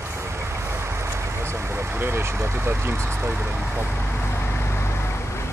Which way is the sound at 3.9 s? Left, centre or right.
Left.